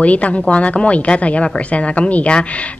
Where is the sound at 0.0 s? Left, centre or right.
Left.